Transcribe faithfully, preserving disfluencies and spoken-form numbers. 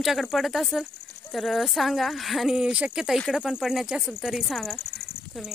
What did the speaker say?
तुमच्याकडे पडत असेल तर सांगा आणि शक्यता इकडं पण पडण्याची असेल तरी सांगा तुम्ही.